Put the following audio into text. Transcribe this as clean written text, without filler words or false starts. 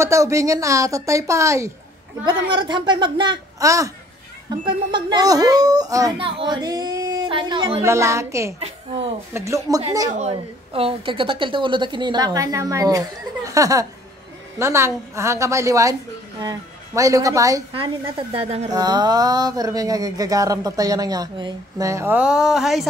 Ta ubingan ah, tatay pay. Iba ta ngarud hampay magna. Ah. Hampay mo magna. Oho. Ah. Sana all. Di, Sana all. Lalaki. Oh. Naglukmeg na eh. Oh, kagkatakil ti ulo da kininang. Baka naman. Oh. Nanang, ahan ka mailiwan? Ah. Mailiw ka pay? Hanin at dadang ro. Ah, pero may nga gagaram tatay na nga. Way. Na, oh, hi.